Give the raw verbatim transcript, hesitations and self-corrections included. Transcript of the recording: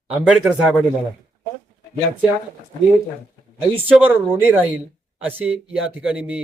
आंबेडकर साहेबांनी मला, याच्या मी आयुष्यभर ऋणी राहील अशी या ठिकाणी मी.